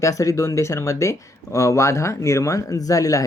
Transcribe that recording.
त्यासाठी दोन देशांमध्ये वाद हा निर्माण झालेला आहे.